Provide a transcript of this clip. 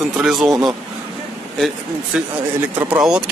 Централизованно электропроводки.